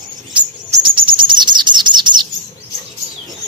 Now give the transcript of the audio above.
(no speech)